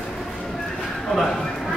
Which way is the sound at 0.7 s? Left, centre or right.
Centre.